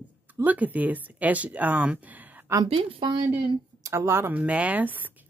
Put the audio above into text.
Look at this. As I've been finding a lot of masks.